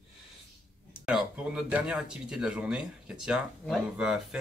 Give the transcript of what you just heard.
Alors, pour notre dernière activité de la journée, Katia, on va faire